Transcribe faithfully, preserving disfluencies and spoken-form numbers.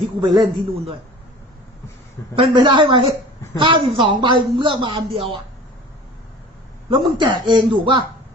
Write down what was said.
ที่กูไปเล่นที่นู่นด้วย เป็นไปได้ไหมห้าสิบสองใบมึงเลือกมาอันเดียวอะแล้วมึงแจกเองถูกป่ะ?